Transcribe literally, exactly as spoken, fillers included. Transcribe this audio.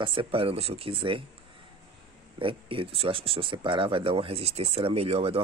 Tá separando se eu quiser, né? Eu, se eu acho que se eu separar vai dar uma resistência melhor, vai dar uma